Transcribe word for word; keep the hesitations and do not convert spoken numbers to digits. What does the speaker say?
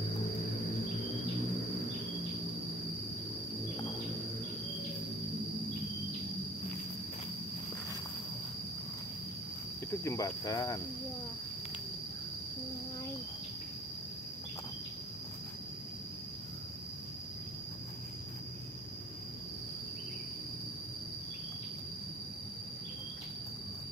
Itu jembatan. Iya. Sungai.